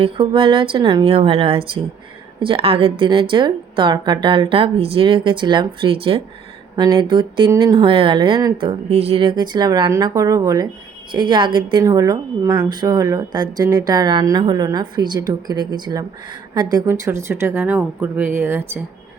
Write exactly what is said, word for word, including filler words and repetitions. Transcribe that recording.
খুব ভালো আছেন, আমিও ভালো আছি। যে আগের দিনের যে তরকার ডালটা ভিজিয়ে রেখেছিলাম ফ্রিজে, মানে দু তিন দিন হয়ে গেল জানেন তো, ভিজিয়ে রেখেছিলাম রান্না করবো বলে। সেই যে আগের দিন হলো মাংস হলো, তার জন্য এটা রান্না হলো না, ফ্রিজে ঢুকিয়ে রেখেছিলাম। আর দেখুন ছোটো ছোটো এখানে অঙ্কুর বেরিয়ে গেছে।